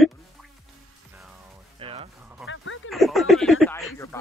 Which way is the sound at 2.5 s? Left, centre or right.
Left.